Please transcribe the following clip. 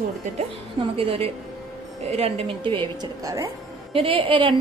കൊടുത്തിട്ട് നമുക്കിതൊരു 2 മിനിറ്റ് വേവിച്ചെടുക്കാവേ. ഒരു 2